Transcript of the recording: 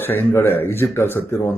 ಹಿಂದ್ಗಡೆ ಈಜಿಪ್ಟ್ ಅಲ್ಲಿ ಸತ್ತಿರುವಂತ.